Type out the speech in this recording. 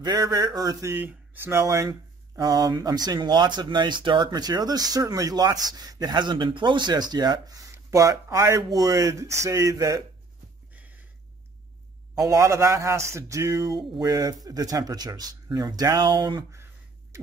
Very, very earthy smelling. I'm seeing lots of nice dark material. There's certainly lots that hasn't been processed yet, but I would say that a lot of that has to do with the temperatures. You know, down